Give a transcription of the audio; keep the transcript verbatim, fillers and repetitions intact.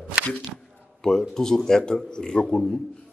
Site peut toujours être reconnu.